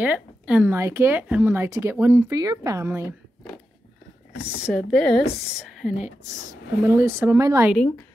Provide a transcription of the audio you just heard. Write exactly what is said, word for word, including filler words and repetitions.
It and like it and would like to get one for your family. So this, and it's, I'm gonna lose some of my lighting.